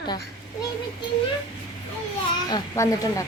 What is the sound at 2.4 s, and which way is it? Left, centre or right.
Speech, centre.